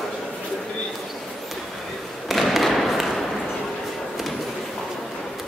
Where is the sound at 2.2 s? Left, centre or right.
Centre.